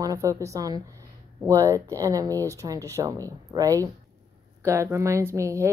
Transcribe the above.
Want to focus on what the enemy is trying to show me, right? God reminds me, hey,